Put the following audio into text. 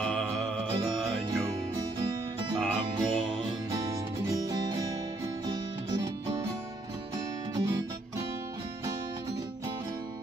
I know I'm one.